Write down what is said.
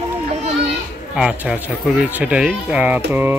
আচ্ছা আচ্ছা, খুবই সেটাই। তো।